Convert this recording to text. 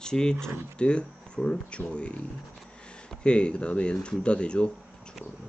Jumped for joy. 오케이. 그 다음에 얘는 둘 다 되죠. 그렇죠.